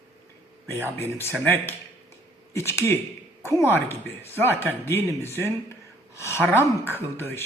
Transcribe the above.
Veya benimsemek, içki, kumar gibi zaten dinimizin haram kıldığı.